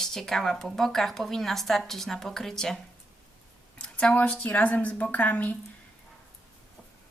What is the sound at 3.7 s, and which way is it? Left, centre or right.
A woman's voice, centre.